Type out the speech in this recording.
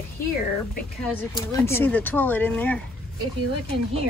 Here, because if you look You can see the toilet in there. If you look in here,